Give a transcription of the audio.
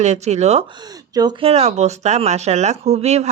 ছিল। চোখের অবস্থা মাশাআল্লাহ খুবই।